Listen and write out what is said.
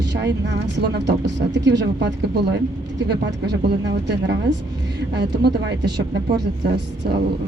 Чай на салон автобуса. Такі вже випадки були. Такі випадки вже були не один раз. Тому давайте, щоб не портити.